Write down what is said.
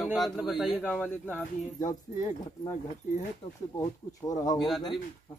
मतलब बताइए, गांव वाले इतना हावी हैं। जब से ये घटना घटी है तब से बहुत कुछ हो रहा होगा।